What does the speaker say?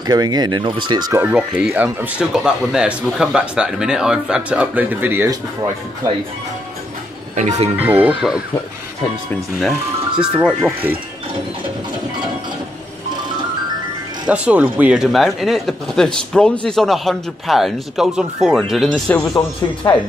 Going in, and obviously it's got a Rocky. I've still got that one there, so we'll come back to that in a minute. I've had to upload the videos before I can play anything more, but I'll put 10 spins in there. Is this the right Rocky? That's all a weird amount, isn't it? The bronze is on £100, the gold's on 400, and the silver's on 210.